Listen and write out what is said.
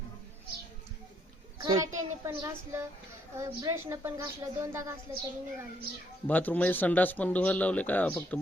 खराट्याने पण घासलं, ब्रशनं पण घासलं, दोनदा घासलं तरी निघालं नाही. बाथरूममध्ये संडास पण धुवायला लावले का फक्त?